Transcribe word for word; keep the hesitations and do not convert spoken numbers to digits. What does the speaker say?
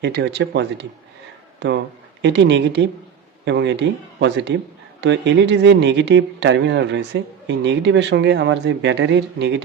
এটি হচ্ছে পজিটিভ। তো এটি নেগেটিভ এবং এটি পজিটিভ। তো এলইডি যে নেগেটিভ টার্মিনাল রয়েছে, এই নেগেটিভের সঙ্গে আমার যে ব্যাটারির নেগেটিভ।